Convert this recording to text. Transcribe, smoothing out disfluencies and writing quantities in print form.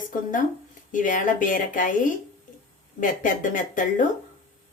చేసుకుందాం. ఈవేళ బీరకాయ పెద్ద మెత్తళ్ళు.